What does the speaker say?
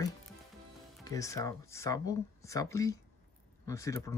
Que es Sable, no sé si lo pronuncio.